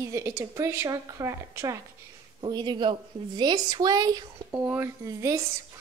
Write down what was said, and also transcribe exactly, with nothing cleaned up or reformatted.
Either it's a pretty sharp track. We'll either go this way or this.